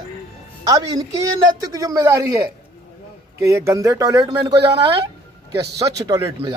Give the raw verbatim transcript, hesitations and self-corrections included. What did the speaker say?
अब इनकी ये नैतिक जिम्मेदारी है कि ये गंदे टॉयलेट में इनको जाना है कि स्वच्छ टॉयलेट में जाना।